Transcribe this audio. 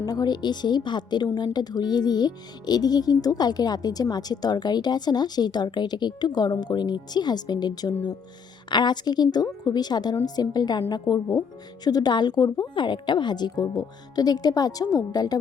রান্নাঘরে এসেই ভাতের উনানটা ধরিয়ে দিয়ে এদিকে কিন্তু কালকে রাতের যে মাছের তরকারিটা আছে না, সেই তরকারিটাকে একটু গরম করে নিচ্ছি হাজব্যান্ডের জন্য। আর আজকে কিন্তু খুবই সাধারণ সিম্পল রান্না করব, শুধু ডাল করব আর একটা ভাজি করব। তো দেখতে পাচ্ছ মুগ ডালটা।